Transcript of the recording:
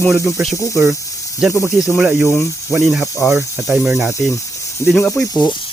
Kumulo yung pressure cooker, dyan po magsisimula yung 1.5 hour na timer natin. And then yung apoy po,